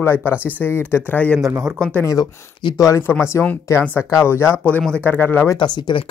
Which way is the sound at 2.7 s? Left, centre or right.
Left.